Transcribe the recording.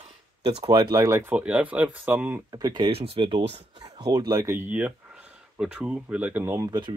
That's quite like for, I have some applications where those hold like a year or two, where like a normal battery.